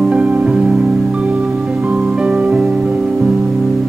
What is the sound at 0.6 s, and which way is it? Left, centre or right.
Music, centre.